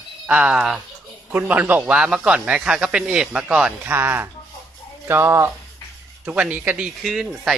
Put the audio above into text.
คุณบอลบอกว่าเมื่อก่อนแม่ค้าก็เป็นเอดส์มาก่อนค่ะ ก็ ทุกวันนี้ก็ดีขึ้นใส่